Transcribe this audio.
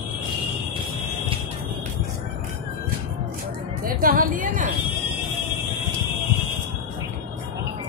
टहलिए ना।